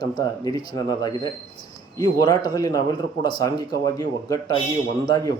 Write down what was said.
ನಿರೀಕ್ಷೆ ನನ್ನದಾಗಿದೆ. ಈ ಹೋರಾಟದಲ್ಲಿ ನಾವೆಲ್ಲರೂ ಕೂಡ ಸಾಂಘಿಕವಾಗಿ, ಒಗ್ಗಟ್ಟಾಗಿ, ಒಂದಾಗಿ.